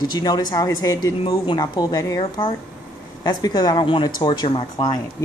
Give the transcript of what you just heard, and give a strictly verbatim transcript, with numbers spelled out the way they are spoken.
Did you notice how his head didn't move when I pulled that hair apart? That's because I don't want to torture my client.